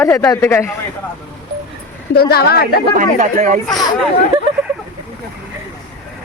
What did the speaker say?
येतात ते काय? दोन जावा. पाणी घातलंय guys.